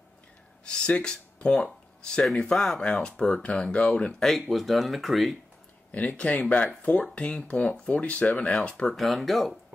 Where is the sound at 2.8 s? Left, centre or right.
Centre.